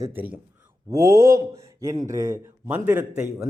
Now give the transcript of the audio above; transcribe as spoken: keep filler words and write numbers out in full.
தெரியும். ஓம் என்று மந்திரத்தை.